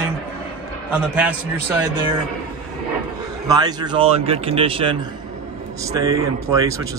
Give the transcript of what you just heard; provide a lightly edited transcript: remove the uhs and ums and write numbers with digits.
On the passenger side there, visor's all in good condition, stay in place, which is